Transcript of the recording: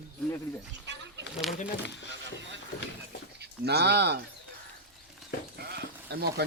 નીકળી જાય. ના, એમાં.